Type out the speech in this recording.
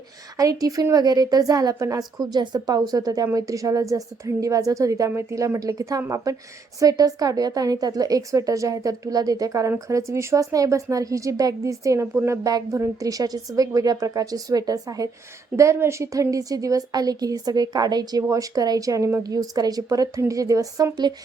आणि टिफिन वगैरे तर झाला, पण आज खूप जास्त पाऊस होता, त्यामुळे त्रिशाला जास्त थंडी वाजत होती. त्यामुळे तिला म्हटलं की थांब, आपण स्वेटर्स काढूयात आणि त्यातलं एक स्वेटर जे आहे तर तुला देते, कारण खरंच विश्वास नाही बसणार. ही जी बॅग दिसते ना, पूर्ण बॅग भरून त्रिशाचेच वेगवेगळ्या प्रकारचे स्वेटर्स आहेत. दरवर्षी थंडीचे दिवस आले की हे सगळे काढायचे, वॉश करायचे आणि मग यूज करायचे. परत थंडीचे दिवस संपले.